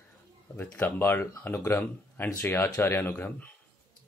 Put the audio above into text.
With Ambal Anugraham and Sri Acharya Anugraham.